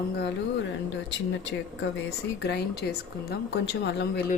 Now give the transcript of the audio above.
లవంగాలు, 2 చిన్న చెక్క వేసి గ్రైండ్ చేసుకుందాం. కొంచెం అల్లం వెల్లుల్లి.